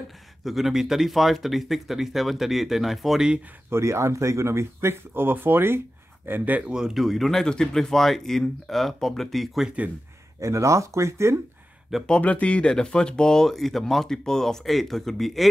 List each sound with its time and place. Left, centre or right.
0.4 s speech: centre
3.7 s speech: right
6.7 s speech: centre
10.4 s speech: right
12.1 s speech: centre